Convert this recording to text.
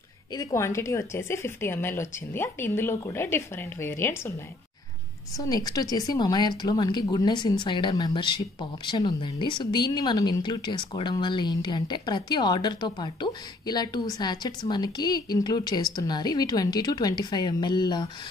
ఇది క్వాంటిటీ వచ్చేసి 50 ml వచ్చింది. అండ్ ఇందులో కూడా డిఫరెంట్ వేరియంట్స్ ఉన్నాయి. సో నెక్స్ట్ వచ్చేసి మమాఎర్త్లో మనకి goodness insider membership option ఉందండి. సో దీన్ని మనం ఇంక్లూడ్ చేసుకోవడం వల్ల ఏంటి అంటే ప్రతి ఆర్డర్తో పాటు ఇలా 2 సాచెట్స్ మనకి ఇంక్లూడ్ చేస్తున్నారు. ఇవి 20 to 25 ml.